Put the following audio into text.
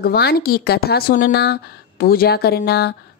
भगवान की कथा सुनना, पूजा करना,